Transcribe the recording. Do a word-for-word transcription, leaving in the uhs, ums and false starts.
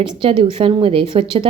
च्या दिवसांमध्ये स्वच्छता.